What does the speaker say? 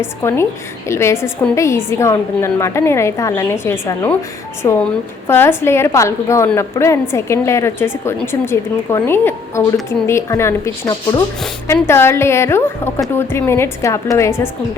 వేసుకొని వేసేసుకుంటే ఈజీగా ఉంటుందన్నమాట. నేనైతే అలానే చేశాను. So first layer పలుకుగా ఉన్నప్పుడు and second layer వచ్చేసి కొంచెం చిదుముకొని ఉడికింది అని అనిపించినప్పుడు and third layer ఒక 2-3 మినిట్స్ గ్యాప్లో వేసేసుకుంటే.